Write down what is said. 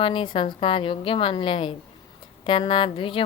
संस्कार योग्य मानले आहेत. त्यांना द्विज.